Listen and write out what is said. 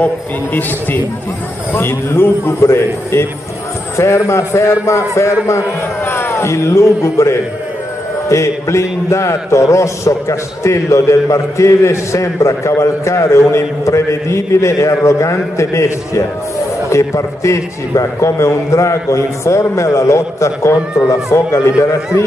Troppi istinti. Il lugubre e ferma, ferma, ferma, il lugubre e blindato rosso castello del Marchese sembra cavalcare un'imprevedibile e arrogante bestia che partecipa come un drago informe alla lotta contro la foga liberatrice.